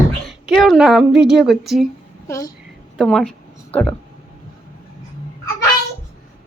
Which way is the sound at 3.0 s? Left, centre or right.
Centre.